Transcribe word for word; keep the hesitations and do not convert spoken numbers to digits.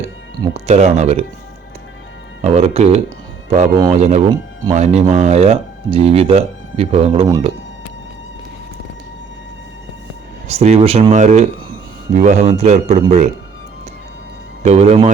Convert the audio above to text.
മുക്തരാണവർ. അവർക്ക് പാപമോചനവും മാന്യമായ ജീവിത വിഭവങ്ങളുമുണ്ട്. സ്ത്രീ പുരുഷന്മാർ വിവാഹബന്ധത്തിലേർപ്പെടുമ്പോൾ ഗൗരവമായ.